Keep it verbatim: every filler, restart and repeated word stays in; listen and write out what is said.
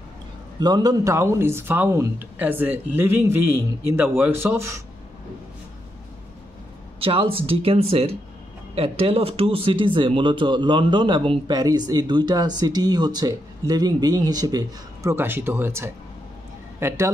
London town is found as a living being in the works of Charles ডিকেন্সের A Tale of Two সিটিজে মূলত London এবং Paris এই দুইটা city হচ্ছে living being হিসেবে প্রকাশিত হয়েছে। A Tale.